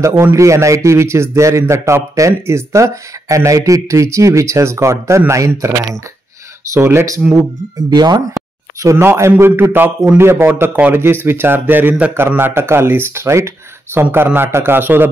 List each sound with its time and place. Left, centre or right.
0.0 s speech: right
6.7 s speech: right
7.9 s speech: right
8.8 s speech: right